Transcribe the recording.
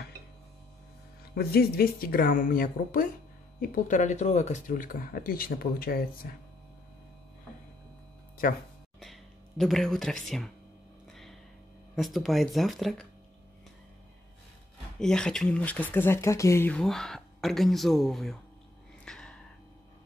Вот здесь 200 грамм у меня крупы и 1,5-литровая кастрюлька. Отлично получается. Все. Доброе утро всем. Наступает завтрак. И я хочу немножко сказать, как я его организовываю.